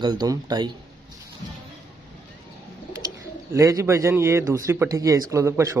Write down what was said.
गलदुम tie. ले जी भाईजान, ये दूसरी पट्टी की आइस क्लोजअप का।